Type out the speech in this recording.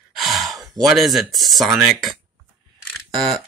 What is it, Sonic?